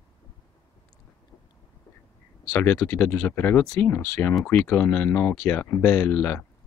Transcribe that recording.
Salve a tutti da Giuseppe Ragozzino, siamo qui con Nokia Bell.